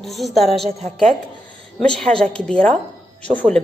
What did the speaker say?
زوج درجات هكاك، مش حاجة كبيرة. شوفوا.